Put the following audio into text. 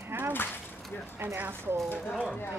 Have an asshole.